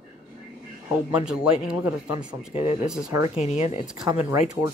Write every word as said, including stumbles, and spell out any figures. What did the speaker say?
Whole bunch of lightning. Look at the thunderstorms. Okay, this is Hurricane Ian. It's coming right towards.